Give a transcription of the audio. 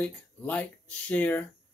Like, share.